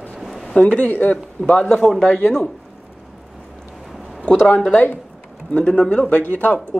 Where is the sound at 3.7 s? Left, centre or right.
Centre.